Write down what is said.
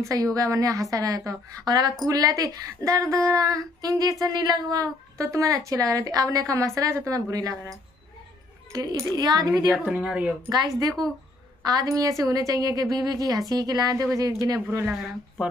सही हो गया, वरना हंसा रहा तो। और अब कूल रहते दर्द हो रहा, इंजेक्शन नहीं लगवाओ तो तुम्हें अच्छे लग रहे थे, अब ने का मसला है तो तुम्हें बुरी लग रहा है। ये आदमी देखो तो नहीं आ रही अब। गाइस देखो, आदमी ऐसे होने चाहिए कि बीवी की हंसी के लाए देखो जिन्हें बुरा लग रहा।